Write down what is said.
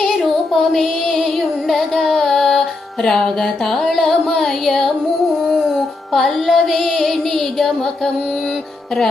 రూపమేయుండగా రాగతాళమయము పల్లవే నిగమకం.